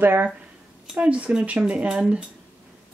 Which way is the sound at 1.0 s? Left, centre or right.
Right.